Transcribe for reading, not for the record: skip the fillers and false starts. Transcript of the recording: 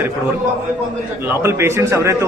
ఇప్పటి వరకు లోపల పేషెంట్స్ ఎవరైతే.